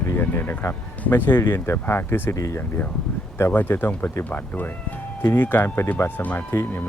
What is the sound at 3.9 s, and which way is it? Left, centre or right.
Speech, left.